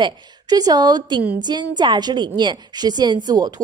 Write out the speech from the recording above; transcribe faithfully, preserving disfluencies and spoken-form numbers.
追求顶尖价值理念，实现自我突。